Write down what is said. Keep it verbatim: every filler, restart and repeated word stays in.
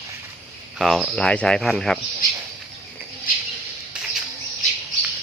เขาหลายสายพันธุ์ครับ